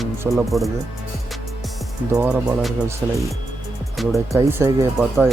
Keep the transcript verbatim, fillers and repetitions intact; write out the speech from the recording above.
சொல்லப்படுது. துவாரபாலகர்கள் சிலை, அதோடைய கை சைகையை பார்த்தா.